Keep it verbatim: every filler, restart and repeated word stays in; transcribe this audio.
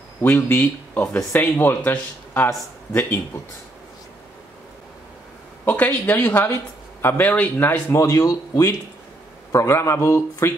will be of the same voltage as the input. Okay, there you have it, a very nice module with programmable frequency.